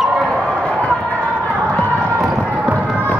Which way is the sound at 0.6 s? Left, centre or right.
Centre.